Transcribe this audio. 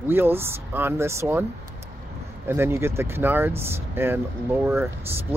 Wheels on this one, and then you get the canards and lower split.